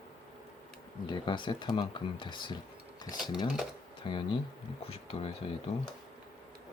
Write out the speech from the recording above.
얘가 세타만큼 됐으면 당연히 90도로 해서 얘도.